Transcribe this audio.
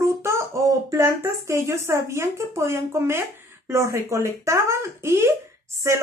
Fruto o plantas que ellos sabían que podían comer, los recolectaban y se